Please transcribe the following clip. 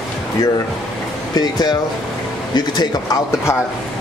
Your pigtails, you can take them out the pot.